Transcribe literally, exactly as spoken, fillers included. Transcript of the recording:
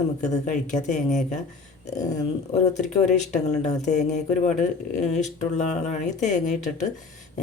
നമുക്കിത് കഴിക്കാം. തേങ്ങയൊക്കെ ഓരോരുത്തർക്കും ഓരോ ഇഷ്ടങ്ങളുണ്ടാകും. തേങ്ങയൊക്കെ ഒരുപാട് ഇഷ്ടമുള്ള ആളാണെങ്കിൽ തേങ്ങ ഇട്ടിട്ട്.